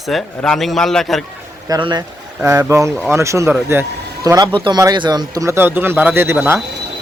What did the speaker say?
Running মাল রাখার কারণে এবং অনেক সুন্দর। যে তোমার আব্বু তো মারা গেছে, তোমরা তো দোকান ভাড়া দিয়ে দিবে না?